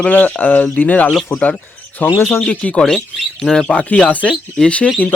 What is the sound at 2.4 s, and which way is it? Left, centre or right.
Speech, left.